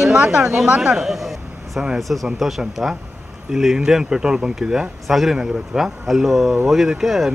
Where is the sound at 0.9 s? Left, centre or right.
Centre.